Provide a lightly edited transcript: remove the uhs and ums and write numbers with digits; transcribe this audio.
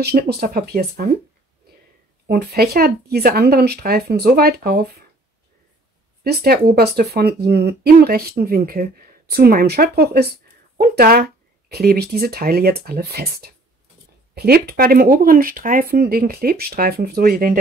Schnittmusterpapiers an und fächer diese anderen Streifen so weit auf, bis der oberste von ihnen im rechten Winkel zu meinem Shirtbruch ist, und da klebe ich diese Teile jetzt alle fest. Klebt bei dem oberen Streifen den Klebstreifen, so den